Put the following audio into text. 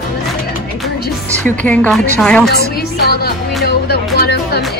Toucan godchild. We know that one of them